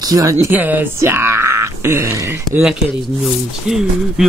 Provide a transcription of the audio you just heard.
Goodness. Look at his nose.